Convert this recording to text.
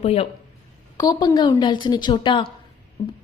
పోయావు. కోపంగా ఉండాల్సిన చోట.